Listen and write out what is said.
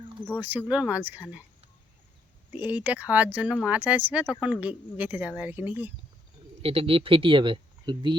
বড়শিগুলোর মাঝখানে। এইটা খাওয়ার জন্য মাছ আসবে, তখন গেঁথে যাবে আর কি, নাকি? এটা গিয়ে ফেটে যাবে দিয়ে।